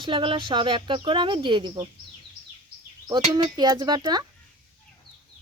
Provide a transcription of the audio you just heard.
মশলাগুলো সব এক এক করে আমি দিয়ে দিব। প্রথমে পেঁয়াজ বাটা।